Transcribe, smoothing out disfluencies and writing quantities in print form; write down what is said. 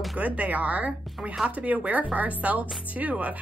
Good they are. And we have to be aware for ourselves too of